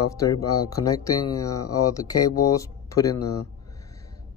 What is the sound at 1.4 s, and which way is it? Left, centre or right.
Speech, centre.